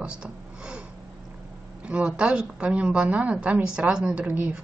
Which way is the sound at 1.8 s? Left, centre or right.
Centre.